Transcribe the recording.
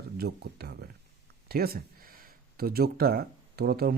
যোগ করতে হবে, ঠিক আছে? তো যোগটা তোমরা তো।